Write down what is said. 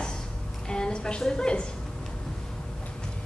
And especially Liz.